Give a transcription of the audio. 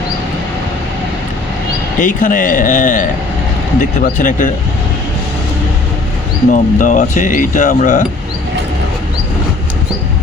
এইখানে দেখতে পাচ্ছেন একটা নব দেওয়া আছে, এইটা আমরা।